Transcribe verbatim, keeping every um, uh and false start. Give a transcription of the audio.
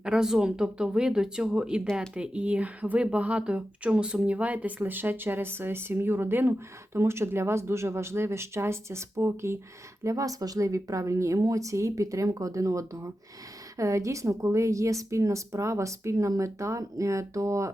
Разом, тобто ви до цього йдете, і ви багато в чому сумніваєтесь лише через е, сім'ю, родину, тому що для вас дуже важливе щастя, спокій, для вас важливі правильні емоції і підтримка один одного. Е, Дійсно, коли є спільна справа, спільна мета, е, то